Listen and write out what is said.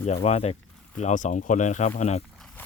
อย่าว่าแต่เราสองคนเลยนะครับขนาด